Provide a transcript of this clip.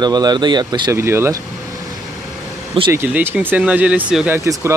Arabalarda yaklaşabiliyorlar. Bu şekilde hiç kimsenin acelesi yok. Herkes kural.